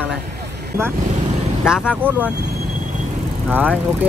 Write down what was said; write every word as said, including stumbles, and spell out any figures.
Này. Bác đá pha cốt luôn. Đấy, ok.